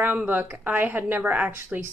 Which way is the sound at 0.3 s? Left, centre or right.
Right.